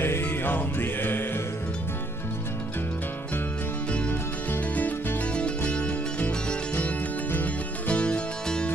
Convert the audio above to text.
On the air.